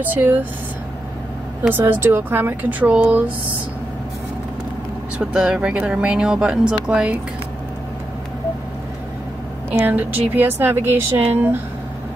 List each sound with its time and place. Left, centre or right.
0.0 s a woman's voice: right
1.7 s a woman's voice: right
5.2 s speech: centre
9.7 s a woman's voice: right